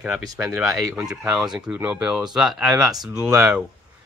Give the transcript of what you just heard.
I'd be spending about £800, including all bills. That's low.